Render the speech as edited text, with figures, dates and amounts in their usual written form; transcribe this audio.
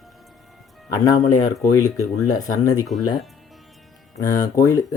அண்ணாமலையார் கோயிலுக்கு உள்ள சன்னதிக்குள்ளே கோயில்.